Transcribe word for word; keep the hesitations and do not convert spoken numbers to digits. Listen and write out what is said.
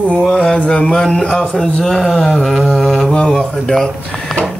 وهزم الأحزاب وحده.